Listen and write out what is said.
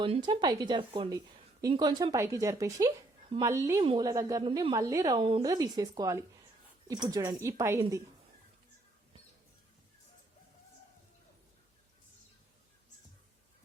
కొంచెం పైకి జరుపుకోండి. ఇంకొంచెం పైకి జరిపేసి మళ్ళీ మూల దగ్గర నుండి మళ్ళీ రౌండ్గా తీసేసుకోవాలి. ఇప్పుడు చూడండి ఈ పైంది.